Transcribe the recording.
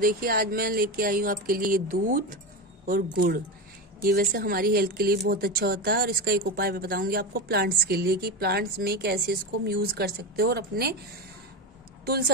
देखिए आज मैं लेके आई हूँ आपके लिए दूध और गुड़। ये वैसे हमारी हेल्थ के लिए बहुत अच्छा होता है और इसका एक उपाय मैं बताऊंगी आपको प्लांट्स के लिए कि प्लांट्स में कैसे इसको हम यूज़ कर सकते हो और अपने तुलसी।